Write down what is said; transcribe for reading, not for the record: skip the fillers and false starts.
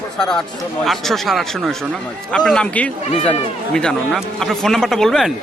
850, 900। 800, 850, 900 না? আপনার নাম কি? মিজানুর। মিজানুর না? আপনার ফোন নাম্বারটা বলবেন?